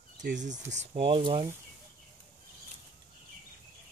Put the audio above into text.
This is the small one.